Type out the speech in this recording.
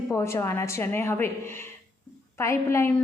પહોંચવાના છે અને હવે પાઇપલાઇન.